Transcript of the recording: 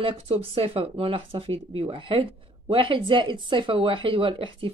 نكتب 0 ونحتفظ بواحد. 1 زائد 0 1، والاحتفاظ.